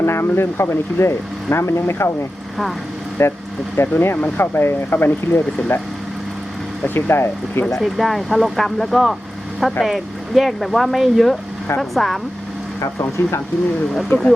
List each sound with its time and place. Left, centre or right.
0.0 s speech: left
3.2 s speech: left
3.8 s speech: left
6.8 s speech: left
7.8 s speech: centre
12.8 s speech: left
13.9 s speech: centre